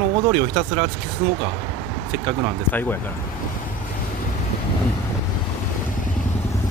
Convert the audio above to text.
の大通りをひたすら突き進もうか。せっかくなんで最後やから。うん。